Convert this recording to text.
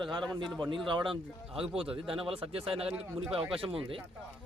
నీళ్ళు రావడం ఆగిపోతుంది. దానివల్ల సత్యసాయి నగర్ మునిగిపోయే అవకాశం ఉంది.